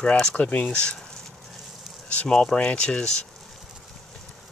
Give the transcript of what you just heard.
Grass clippings, small branches.